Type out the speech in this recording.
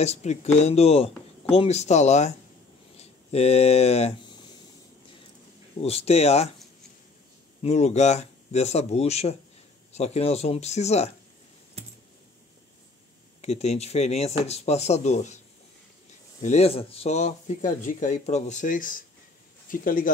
Explicando como instalar os TA no lugar dessa bucha, só que nós vamos precisar, que tem diferença de espaçador, beleza? Só fica a dica aí para vocês, fica ligado.